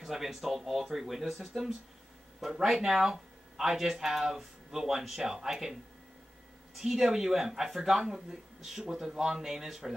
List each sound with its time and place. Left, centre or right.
0.0 s speech: centre